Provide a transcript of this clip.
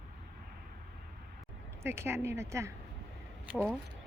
ได้แค่นี้ละจ้ะ โอ้